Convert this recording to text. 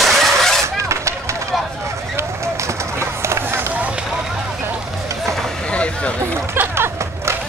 You're filming.